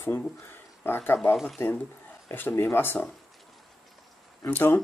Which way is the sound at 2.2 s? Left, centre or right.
Left.